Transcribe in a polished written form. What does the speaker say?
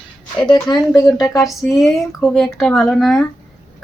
এই দেখেন বেগুনটা কাটছি, খুবই একটা ভালো না।